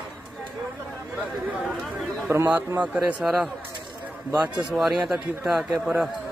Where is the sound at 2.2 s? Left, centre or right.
Right.